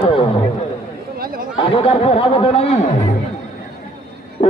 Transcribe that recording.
আগেকার পড়া মতো নাই।